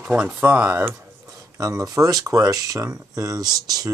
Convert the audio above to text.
0.5, and the first question is to